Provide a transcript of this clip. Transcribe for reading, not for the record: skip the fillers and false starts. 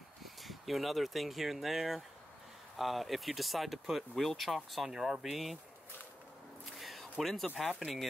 You know, another thing here and there, if you decide to put wheel chocks on your RV, what ends up happening